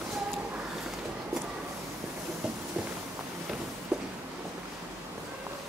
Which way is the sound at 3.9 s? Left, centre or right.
Centre.